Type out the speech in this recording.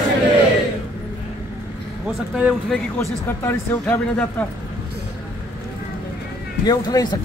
हो सकता है ये उठने की कोशिश करता, इससे उठा भी ना जाता, ये उठ नहीं सकता।